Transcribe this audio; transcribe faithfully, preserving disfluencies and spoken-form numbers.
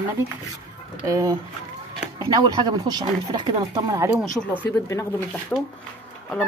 النبي. آه إحنا أول حاجة بنخش عند الفراخ كده نطمن عليهم ونشوف لو في بيض بناخده من تحتهم. اللهم.